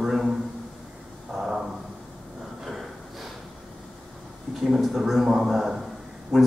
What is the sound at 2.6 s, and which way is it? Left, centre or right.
Snort, centre.